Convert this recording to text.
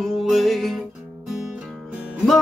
Away.